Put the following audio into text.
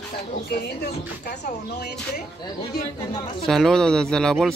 O que entre a su casa o no entre. Oye, pues nada más. Saludos desde la Bolsa.